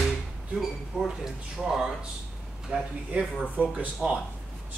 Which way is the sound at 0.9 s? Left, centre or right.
Centre.